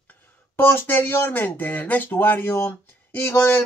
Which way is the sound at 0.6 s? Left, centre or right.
Left.